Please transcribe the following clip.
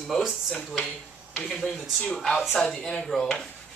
Most simply, we can bring the 2 outside the integral.